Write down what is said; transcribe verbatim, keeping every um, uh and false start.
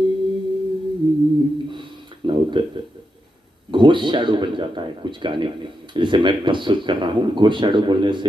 Now the ghost shadow बन जाता है कुछ गाने, जैसे मैं प्रस्तुत कर रहा हूँ। घोस्ट शैडो बोलने से।